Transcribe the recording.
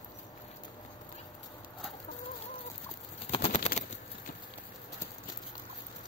(no speech)